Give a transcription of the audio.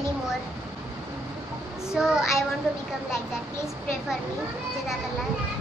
More. So I want to become like that. Please pray for me. Jazakallah.